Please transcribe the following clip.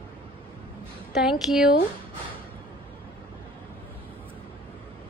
Thank you.